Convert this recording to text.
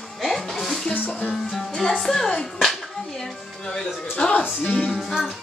¿Eh? ¿Qué asado? El asado de cumpleaños. Una vela se cayó. Ah, sí. Ah.